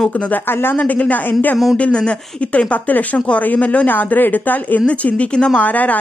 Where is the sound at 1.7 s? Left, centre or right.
Left.